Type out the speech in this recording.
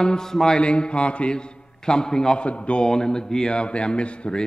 Unsmiling parties, clumping off at dawn in the gear of their mystery,